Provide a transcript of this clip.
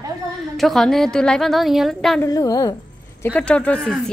Rau qhov nws tus lais paj ntaub nws yog daj du lug, ces koj rau rau xiam xiam.